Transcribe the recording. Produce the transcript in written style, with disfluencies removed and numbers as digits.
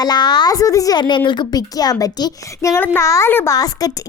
നല്ല ആസ്വദിച്ച് തന്നെ ഞങ്ങൾക്ക് പിക്ക് ചെയ്യാൻ പറ്റി. ഞങ്ങൾ 4 ബാസ്ക്കറ്റ്.